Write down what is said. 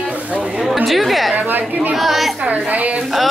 What'd you get? Give me a postcard.